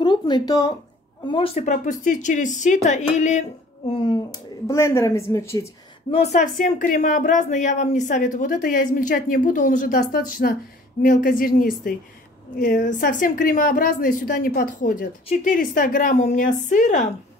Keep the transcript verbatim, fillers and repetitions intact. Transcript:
Крупный, то можете пропустить через сито или блендером измельчить. Но совсем кремообразно я вам не советую. Вот это я измельчать не буду, он уже достаточно мелкозернистый. Совсем кремообразные сюда не подходят. четыреста грамм у меня сыра.